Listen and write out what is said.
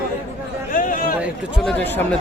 আমরা একটু চলে যাই সামনে।